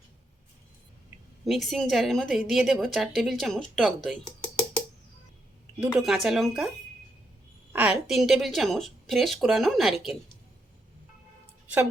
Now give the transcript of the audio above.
Mixing জারের মধ্যে দিয়ে দেব 4 টেবিল চামচ টক দই, দুটো কাঁচা লঙ্কা আর 3 টেবিল চামচ ফ্রেশ কোরানো নারিকেল। সব।